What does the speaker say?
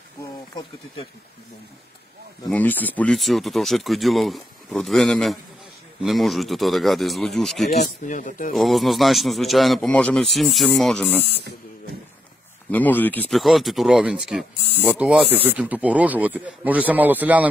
Пофоткати техніку по-любому. Мы вмісті з поліцією тут вшытко діло продвинеме. Не можуть тут так гады злодюжкы якісь. Однозначно, звичайно, поможеме всім, чим можеме. Не можуть якісь приходити ту ровенські, блатувати, вшыткым ту погрожувати. Може, ся мало селянам